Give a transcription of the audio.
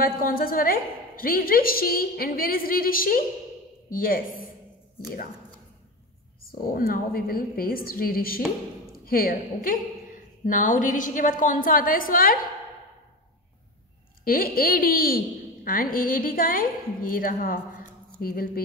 बाद कौन सा स्वर है? री ऋषि। And where is री ऋषि? Yes, ये रहा। So now we will paste री ऋषि here. Okay, now री ऋषि के बाद कौन सा आता है स्वर? A A D. And A A D का है ये रहा। We will